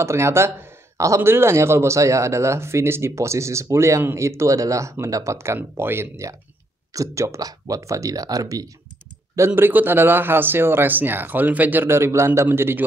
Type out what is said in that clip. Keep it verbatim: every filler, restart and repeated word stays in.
Ternyata alhamdulillahnya kalau buat saya adalah finish di posisi sepuluh yang itu adalah mendapatkan poin ya. Good job lah buat Fadila Arbi. Dan berikut adalah hasil race-nya. Colin Veger dari Belanda menjadi juara.